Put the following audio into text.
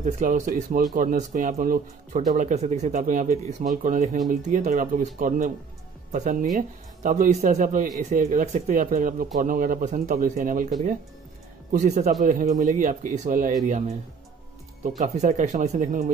इसके अलावा दोस्तों स्मॉल कॉर्नर्स को यहाँ पर हम लोग छोटा बड़ा कर सकते हैं। आप लोग यहाँ पे एक स्मॉल कॉर्नर देखने को मिलती है। तो अगर आप लोग इस कॉर्नर पसंद नहीं है तो आप लोग इस तरह से आप लोग इसे रख सकते हैं, या फिर अगर आप लोग कॉर्नर वगैरह पसंद तो आप लोग इसे एनेबल करके कुछ इस तरह से आपको देखने को मिलेगी आपके इस वाला एरिया में। तो काफ़ी सारे कस्टमाइजेशन देखने को।